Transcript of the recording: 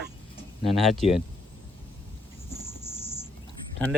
ના ના, સાચી વાત. ઠંડક.